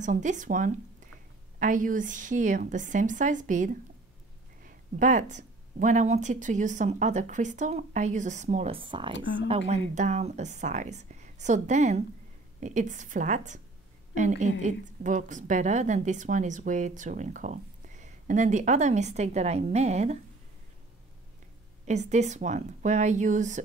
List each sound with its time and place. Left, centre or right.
0.0 s a woman's voice: right
21.8 s a woman's voice: right